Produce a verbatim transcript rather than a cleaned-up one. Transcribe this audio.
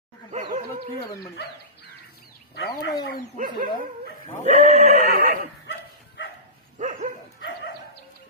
பக்கத்தில் கீழ வெண்மணி ராமையாவின் குடிசையில்.